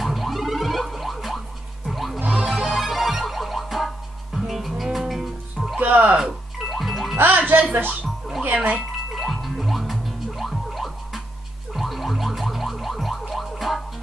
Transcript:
Let's go. Ah, jellyfish! Don't get me.